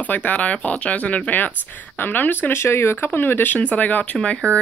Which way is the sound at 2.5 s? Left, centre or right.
Left.